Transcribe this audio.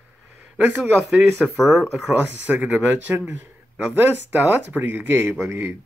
Next up, we got Phineas and Ferb Across the Second Dimension. Now that's a pretty good game. I mean,